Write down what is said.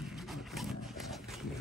Open that up here.